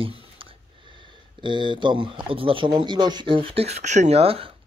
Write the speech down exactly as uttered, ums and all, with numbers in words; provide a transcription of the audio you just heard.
Tą odznaczoną ilość. W tych skrzyniach.